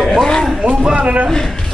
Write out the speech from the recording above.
Move out of there.